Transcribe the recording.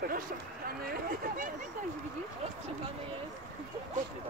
Roztrzepany. Roztrzepany jest.